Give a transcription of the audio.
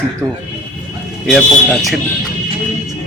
তো এয়ারপোর্ট আছেন।